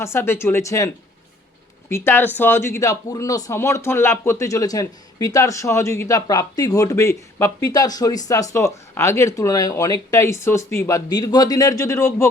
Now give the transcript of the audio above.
হাসাতে চলেছেন। পিতার সহযোগিতা পূর্ণ সমর্থন লাভ করতে চলেছেন। পিতার সহযোগিতা প্রাপ্তি ঘটবে বা পিতার শরীর স্বাস্থ্য আগের তুলনায় অনেকটাই স্বস্তি বা দীর্ঘদিনের যদি রোগ ভোগ।